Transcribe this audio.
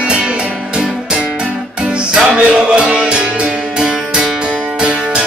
Zamilovaný.